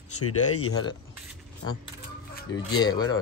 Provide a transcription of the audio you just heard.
Suy đế gì hết á. Đều về với rồi.